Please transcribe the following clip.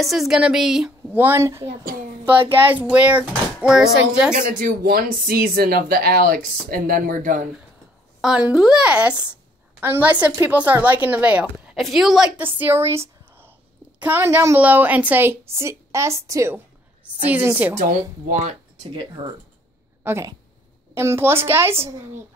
This is gonna be one, but guys, we're only gonna do one season of the Alex, and then we're done. Unless if people start liking the video. If you like the series, comment down below and say S2, season 2. I just don't want to get hurt. Okay. And plus, guys,